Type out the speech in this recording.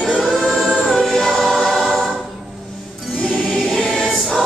He is